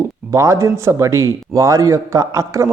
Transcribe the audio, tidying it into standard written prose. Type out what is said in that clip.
బాధించబడి వారి యొక్క అక్రమ.